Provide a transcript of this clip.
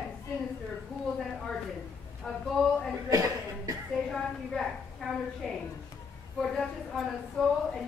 Sinister, gules and argent, a bull and dragon, sejant erect, counterchanged. For Duchess Anna's soul and